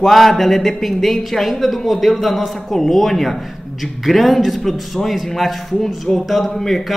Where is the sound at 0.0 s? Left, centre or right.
Centre.